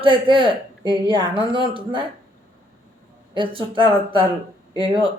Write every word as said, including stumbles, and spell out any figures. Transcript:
అయితే ఈ ఆనందం ఉంటుందా? ఏ చుట్టాలు వస్తారు, ఏయో.